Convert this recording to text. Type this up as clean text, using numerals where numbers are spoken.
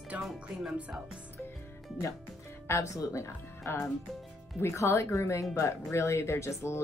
Don't clean themselves. No, absolutely not. We call it grooming, but really they're just